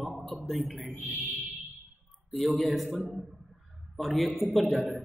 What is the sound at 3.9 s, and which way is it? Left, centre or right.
Speech, centre.